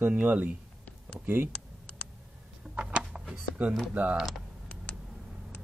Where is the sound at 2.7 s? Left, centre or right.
Right.